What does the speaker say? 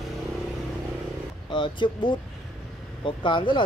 Chiếc bút có cán rất là.